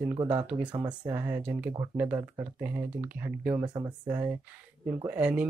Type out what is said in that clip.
जिनको दांतों की समस्या है, जिनके घुटने दर्द करते हैं, जिनकी हड्डियों में समस्या है, जिनको।